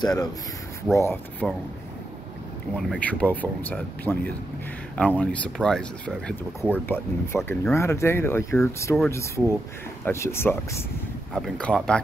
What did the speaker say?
Of raw off the phone. I want to make sure both phones had plenty of, I don't want any surprises if I hit the record button and fucking you're out of data, like your storage is full. That shit sucks. I've been caught back.